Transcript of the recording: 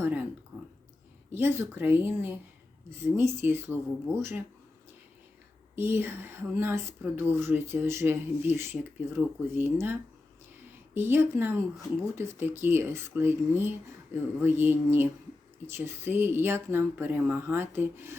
Ранку. Я з України, з місії Слово Боже, і у нас продовжується вже більш як півроку війна. І як нам бути в такі складні воєнні часи, як нам перемагати?